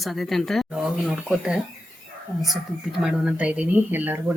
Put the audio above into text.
ಸಾಧ್ಯತೆ ಅಂತ ವ್ಲಾಗ್ ನೋಡ್ಕೋತ ಸ್ವಲ್ಪ ಉಪ್ಪಿಟ್ಟು ಮಾಡೋಣ ಅಂತ ಇದ್ದೀನಿ ಎಲ್ಲರಿಗೂ.